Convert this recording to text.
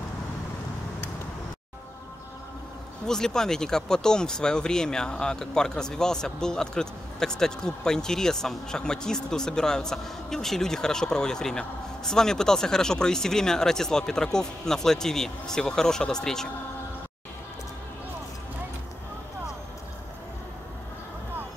Возле памятника потом в свое время, как парк развивался, был открыт, так сказать, клуб по интересам. Шахматисты тут собираются и вообще люди хорошо проводят время. С вами пытался хорошо провести время Ростислав Петраков на Flat TV. Всего хорошего, до встречи.